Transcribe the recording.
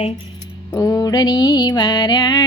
ओढणी वाऱ्या.